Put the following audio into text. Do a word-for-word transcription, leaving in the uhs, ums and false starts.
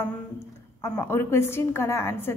ஆமாம், ஒரு கொஸ்டினுக்கான ஆன்சர்.